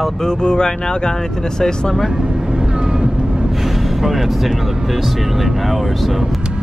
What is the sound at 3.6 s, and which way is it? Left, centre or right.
Speech, centre.